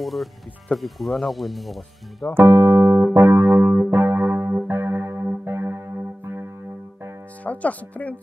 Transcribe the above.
비슷하게 구현하고 있는 것 같습니다. 살짝 스프링.